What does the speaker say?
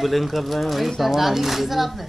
Billing कर रहे हैं भाई, सामान हमने ले लिया।